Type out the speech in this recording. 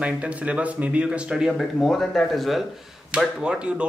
9, 10 syllabus. Maybe you can study a bit more than that as well. But what you don't